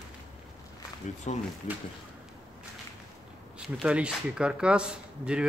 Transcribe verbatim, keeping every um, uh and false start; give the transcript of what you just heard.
Вибрационные плиты. Металлический каркас, деревянный.